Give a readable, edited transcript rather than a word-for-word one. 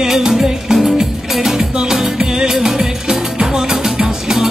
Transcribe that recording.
Gevrek, erik dalı gevrek, amanın basma.